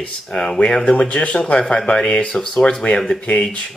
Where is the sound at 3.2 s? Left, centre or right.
Left.